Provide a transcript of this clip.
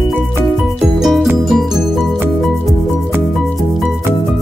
(no speech)